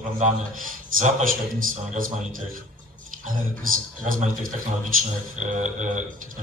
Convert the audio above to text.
Oglądamy za pośrednictwem rozmaitych technologicznych.